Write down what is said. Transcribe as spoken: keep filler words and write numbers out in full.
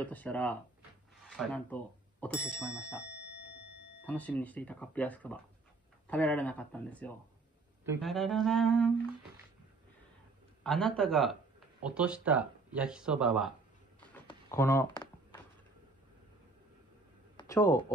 うとしたら、はい。なんと落としてしまいました。楽しみにしていたカップ焼きそば、食べられなかったんですよ。ララララン。あなたが落とした焼きそばはこの超。